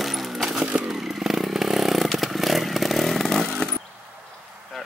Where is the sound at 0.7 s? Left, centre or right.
Centre.